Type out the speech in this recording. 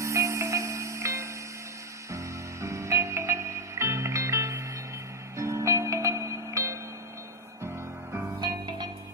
(no speech)